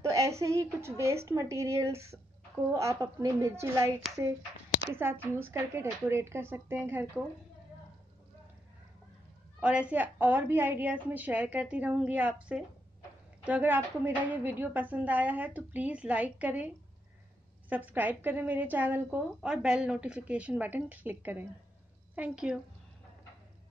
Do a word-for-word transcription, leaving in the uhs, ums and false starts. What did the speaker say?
तो ऐसे ही कुछ वेस्ट मटेरियल्स को आप अपने मिर्ची लाइट से के साथ यूज़ करके डेकोरेट कर सकते हैं घर को। और ऐसे और भी आइडियाज़ मैं शेयर करती रहूँगी आपसे। तो अगर आपको मेरा ये वीडियो पसंद आया है तो प्लीज़ लाइक करें, सब्सक्राइब करें मेरे चैनल को और bell notification button click करें। Thank you.